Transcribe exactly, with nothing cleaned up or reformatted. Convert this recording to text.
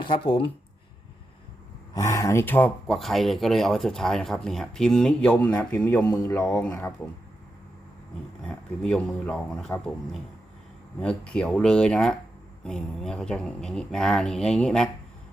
ครับผม อ่าอันนี้ชอบกว่าใครเลยก็เลยเอาไว้สุดท้ายนะครับนี่ฮะพิมพ์นิยมนะพิมพ์นิยมมือรองนะครับ ผม นี่นะฮะพิมพ์นิยมมือรองนะครับ ผมนี่ เนื้อเขียวเลยนะฮะนี่เนื้อเขาจะอย่างนี้นะนี่อย่างนี้นะ